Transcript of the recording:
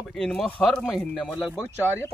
इनमें हर महीने में लगभग 4 या